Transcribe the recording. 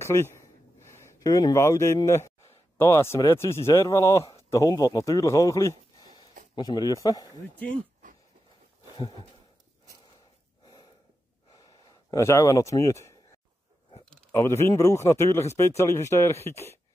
Schön im Wald innen. Da essen wir jetzt unsere Cervelat. Der Hund will natürlich auch ein bisschen. Muss ich mal rufen. Grüezi. Er ist auch noch zu müde. Aber der Finn braucht natürlich ein bisschen Verstärkung.